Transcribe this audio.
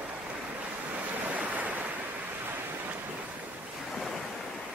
(no speech)